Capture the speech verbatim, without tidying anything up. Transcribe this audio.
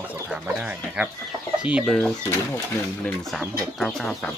สอบถามมาได้นะครับ ที่เบอร์ ศูนย์ หก หนึ่ง หนึ่ง สาม หก เก้า เก้า สาม